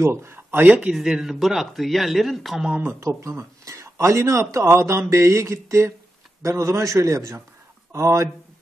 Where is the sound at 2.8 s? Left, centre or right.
Right.